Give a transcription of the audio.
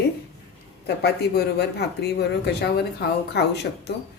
चपातीबरोबर, भाकरीबरोबर, कशावर खाऊ शकतो.